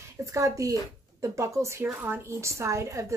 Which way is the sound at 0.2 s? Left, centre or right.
Right.